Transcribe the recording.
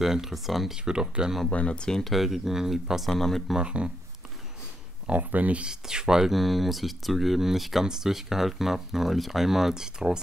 Sehr interessant. Ich würde auch gerne mal bei einer 10-tägigen Vipassana mitmachen. Auch wenn ich das Schweigen, muss ich zugeben, nicht ganz durchgehalten habe, nur weil ich einmal, als ich draußen